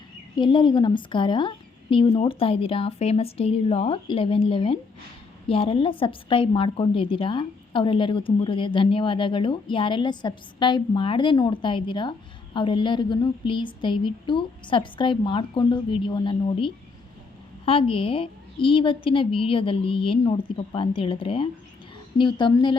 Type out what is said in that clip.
ಎಲ್ಲರಿಗೂ ನಮಸ್ಕಾರ. ನೀವು ನೋಡ್ತಾ ಇದ್ದೀರಾ famous daily vlog 1111. ಯಾರೆಲ್ಲ ಸಬ್ಸ್ಕ್ರೈಬ್ ಮಾಡ್ಕೊಂಡಿದ್ದೀರಾ ಅವರೆಲ್ಲರಿಗೂ ತುಂಬ ಹೃದಯ ಧನ್ಯವಾದಗಳು. ಯಾರೆಲ್ಲ ಸಬ್ಸ್ಕ್ರೈಬ್ ಮಾಡದೆ ನೋಡ್ತಾ ಇದ್ದೀರಾ ಅವರೆಲ್ಲರಿಗೂ ಪ್ಲೀಸ್ ದಯವಿಟ್ಟು ಸಬ್ಸ್ಕ್ರೈಬ್ ಮಾಡಿಕೊಂಡು ವಿಡಿಯೋನ ನೋಡಿ. ಹಾಗೆ ಇವತ್ತಿನ ವಿಡಿಯೋದಲ್ಲಿ ಏನು ನೋಡ್ತೀವಪ್ಪ ಅಂತ ಹೇಳಿದ್ರೆ, ನೀವು ತಮ್ಮನೆಲ್ಲ.